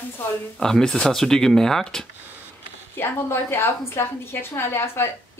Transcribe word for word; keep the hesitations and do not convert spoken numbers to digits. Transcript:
Sollen. Ach Mist, das hast du dir gemerkt? Die anderen Leute auch und es lachen dich jetzt schon alle aus, weil